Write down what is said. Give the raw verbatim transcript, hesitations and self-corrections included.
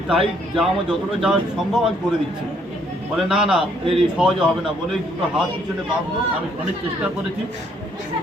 Tight যা আমার যতটা যা সম্ভব আমি করে দিচ্ছি। বলে না না, এর সহজে হবে না বলে দুটো হাত পিছনে বাঁধলো। আমি অনেক চেষ্টা করেছি।